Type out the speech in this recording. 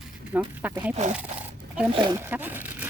เนาะตักไปให้เพิ่มเติมครับ